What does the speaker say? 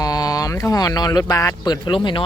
อมข้าวหอมนอนรถบัสเปิดพัดลมให้นอน